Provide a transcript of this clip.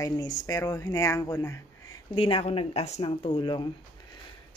Chinese. Pero hinayaan ko na. Hindi na ako nag-ask ng tulong.